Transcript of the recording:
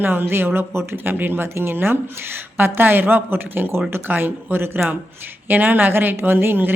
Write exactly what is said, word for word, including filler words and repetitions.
நான் வந்து எவ்வளோ போட்டிருக்கேன் அப்படின்னு பார்த்தீங்கன்னா பத்தாயிரரூபா போட்டிருக்கேன் கோல்டு காயின் ஒரு கிராம். ஏன்னா நகை ரேட் வந்து இன்க்ரீ.